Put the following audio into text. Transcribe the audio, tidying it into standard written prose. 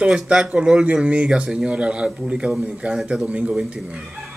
Esto está color de hormiga, señora, la República Dominicana este domingo 29.